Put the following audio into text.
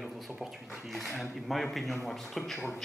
of those opportunities, and in my opinion, what structural